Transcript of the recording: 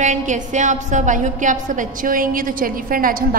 Friend, कैसे हैं आप सब? I hope कि आप सब अच्छे होंगे। तो चलिए फ्रेंड, आज हम